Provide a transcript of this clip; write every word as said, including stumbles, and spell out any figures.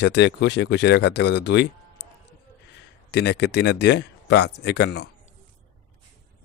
সাথে একুশ, একুশের এক হাতে কত? দুই, তিন একে তিনের দিয়ে পাঁচ, একান্ন।